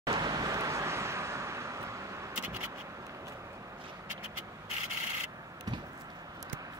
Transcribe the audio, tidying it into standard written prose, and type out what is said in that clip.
(no speech)